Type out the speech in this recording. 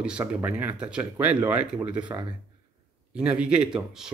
Di sabbia bagnata, cioè quello è che volete fare. I Navigator.